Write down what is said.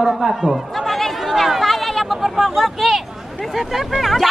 Wabarakatuh. Sebagai istrinya saya yang memperbogoki.